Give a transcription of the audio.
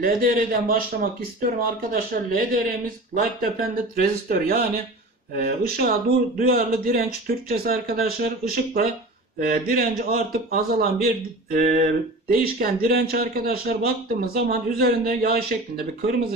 LDR'den başlamak istiyorum arkadaşlar. LDR'miz Light Dependent Resistor, yani ışığa duyarlı direnç Türkçesi arkadaşlar. Işıkla direnci artıp azalan bir değişken direnç arkadaşlar. Baktığımız zaman üzerinde yay şeklinde bir kırmızı